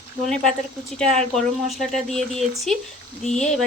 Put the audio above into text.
ধনে পাতার কুচিটা আর গরম মশলাটা দিয়ে দিয়েছি। দিয়ে এবার